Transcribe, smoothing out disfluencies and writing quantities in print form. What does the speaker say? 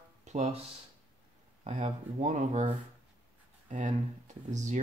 plus I have 1 over n to the 0.